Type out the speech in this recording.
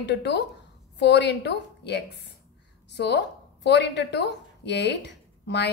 Into 2, 4 into x. So 4 into 2, 8 minus.